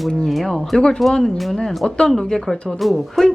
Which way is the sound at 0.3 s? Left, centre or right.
Centre.